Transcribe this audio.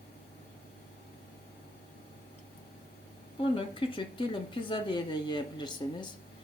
Bunu küçük dilim pizza diye de yiyebilirsiniz.